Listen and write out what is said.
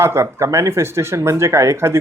पाहतात का मॅनिफेस्टेशन म्हणजे काय, एखादी.